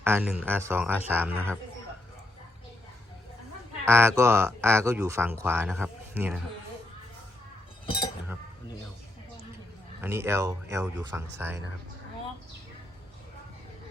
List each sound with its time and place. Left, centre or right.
0.0 s speech: centre
3.8 s speech: centre
7.9 s clink: centre
10.0 s speech: centre